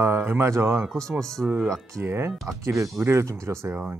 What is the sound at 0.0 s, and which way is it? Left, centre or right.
Speech, right.